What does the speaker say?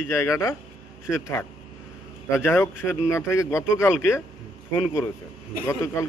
জায়গাটা সে থাক। তা যাই হোক, সে না থেকে গতকালকে ফোন করেছে। গতকাল।